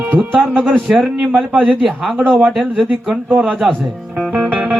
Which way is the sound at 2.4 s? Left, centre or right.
Centre.